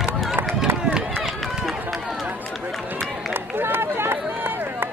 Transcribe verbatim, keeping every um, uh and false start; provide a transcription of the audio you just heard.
Good time from Max to break away.